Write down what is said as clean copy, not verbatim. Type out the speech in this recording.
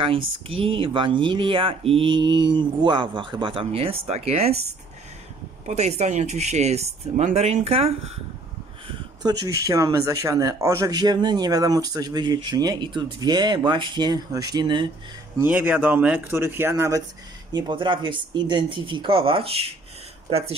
Amerykański, wanilia i guawa chyba tam jest, tak jest. Po tej stronie oczywiście jest mandarynka. Tu oczywiście mamy zasiany orzech ziemny, nie wiadomo, czy coś wyjdzie, czy nie. I tu dwie właśnie rośliny niewiadome, których ja nawet nie potrafię zidentyfikować.